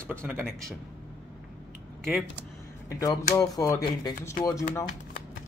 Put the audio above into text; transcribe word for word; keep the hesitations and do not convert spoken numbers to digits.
Expects in a connection. Okay, in terms of uh, their intentions towards you now.